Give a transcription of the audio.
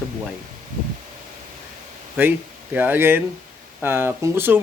Sa buhay. Okay? Kaya again, kung gusto